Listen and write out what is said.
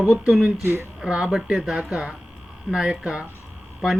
ప్రభుత్వం నుంచి రాబట్టేదాకా నా యొక్క పని.